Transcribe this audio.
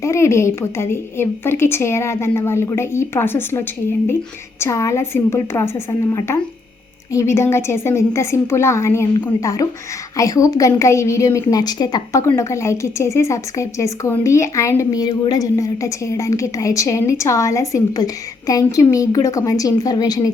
Ready అయిపోతుంది. ఎవ్వరికి చేయరాదన్న వాళ్ళు కూడా ఈ ప్రాసెస్లో చేయండి. చాలా సింపుల్ ప్రాసెస్ అన్నమాట. ఈ విధంగా చేస్తే ఎంత సింపులా అని అనుకుంటారు. I hope కనుక ఈ వీడియో మీకు నచ్చితే తప్పకుండా ఒక లైక్ ఇచ్చేసి సబ్స్క్రైబ్ చేసుకోండి. అండ్ మీరు కూడా జొన్న రొట్టె చేయడానికి ట్రై చేయండి, చాలా simple. Thank you. మీకు కూడా ఒక మంచి ఇన్ఫర్మేషన్.